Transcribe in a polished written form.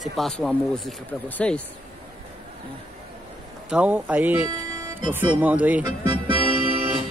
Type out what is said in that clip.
Se passa uma música para vocês. Então aí, estou filmando aí.